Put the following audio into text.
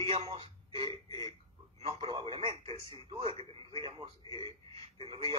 No probablemente, sin duda que tendría.